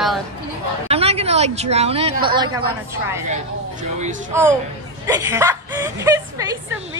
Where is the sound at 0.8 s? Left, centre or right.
Right.